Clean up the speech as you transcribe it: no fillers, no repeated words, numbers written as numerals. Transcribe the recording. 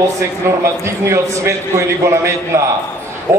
Просек нормативниот свет кој ни го наметнаа.